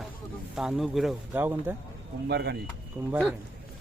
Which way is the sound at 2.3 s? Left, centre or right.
Right.